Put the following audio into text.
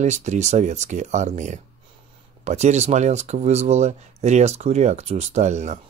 Три советские армии. Потеря Смоленска вызвала резкую реакцию Сталина.